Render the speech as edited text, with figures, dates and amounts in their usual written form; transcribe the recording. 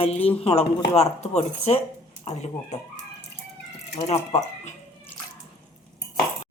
മല്ലിയും മുളകും കൂടി വറുത്ത് പൊടിച്ച് അതിൽ കൂട്ടും അതിനൊപ്പം.